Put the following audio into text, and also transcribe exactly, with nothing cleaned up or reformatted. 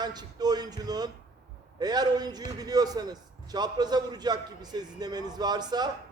Çıktı oyuncunun. Eğer oyuncuyu biliyorsanız, çapraza vuracak gibi sezinlemeniz varsa.